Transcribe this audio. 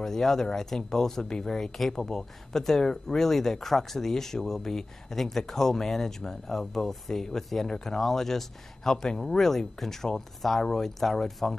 Or the other. I think both would be very capable. But really the crux of the issue will be, I think, the co-management of both with the endocrinologist, helping really control the thyroid function.